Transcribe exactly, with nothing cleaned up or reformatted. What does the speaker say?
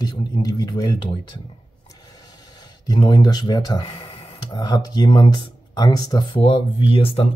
Und individuell deuten. Die Neun der Schwerter. Hat jemand Angst davor, wie es dann